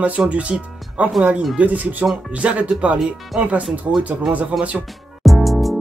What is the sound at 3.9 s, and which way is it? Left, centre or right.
Speech, right.